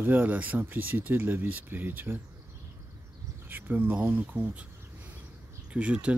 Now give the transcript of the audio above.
Vers la simplicité de la vie spirituelle, je peux me rendre compte que j'ai tellement